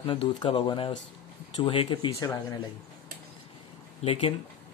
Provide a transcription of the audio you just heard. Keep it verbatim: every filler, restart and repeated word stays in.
में दूध का भगोना है, उस चूहे के पीछे भागने लगी। लेकिन।